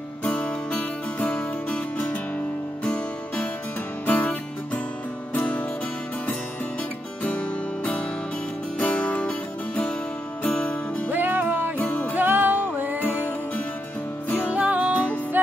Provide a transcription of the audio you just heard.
Where are you going? Your long